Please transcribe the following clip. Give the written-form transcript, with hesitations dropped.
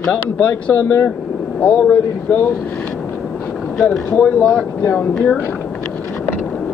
Mountain bikes on there, all ready to go. We've got a toy lock down here.